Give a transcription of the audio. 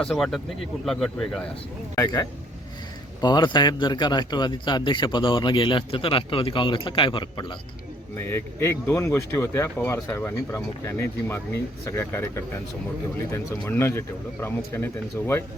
असं वाटत नाही की कुठला गट वेगळा आहे असं. काय काय? पवार साहेब जर का राष्ट्रवादीचा अध्यक्षपदावरनं गेले असते तर राष्ट्रवादी काँग्रेसला काय फरक पडला असता? नाही, एक एक दोन गोष्टी होत्या. पवार साहेबांनी प्रामुख्याने जी मागणी सगळ्या कार्यकर्त्यांसमोर ठेवली, त्यांचं म्हणणं जे ठेवलं, प्रामुख्याने त्यांचं वय.